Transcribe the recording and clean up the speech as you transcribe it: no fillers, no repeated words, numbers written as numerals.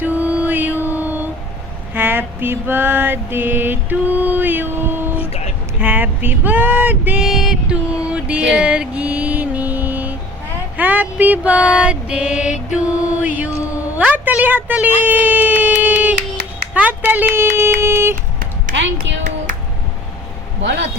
To you, happy birthday to you, happy birthday to dear Gini, happy birthday to you. হাততালি, হাততালি, হাততালি। Thank you বলো।